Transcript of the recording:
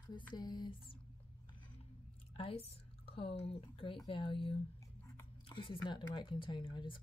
This is ice cold, great value. This is not the right container. I just